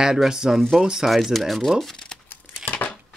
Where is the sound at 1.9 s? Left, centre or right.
Centre.